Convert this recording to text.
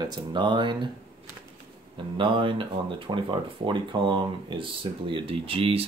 That's a 9. A 9 on the 25 to 40 column is simply a DG, so